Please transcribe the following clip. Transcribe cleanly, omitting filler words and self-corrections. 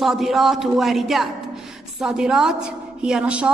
صادرات وواردات. الصادرات هي نشاط.